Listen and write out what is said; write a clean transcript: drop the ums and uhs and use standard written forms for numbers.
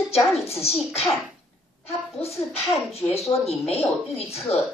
只要你仔细看，它不是判决说你没有预测。